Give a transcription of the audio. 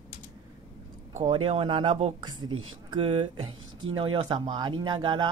これを7ボックスで引く引きの良さもありながら。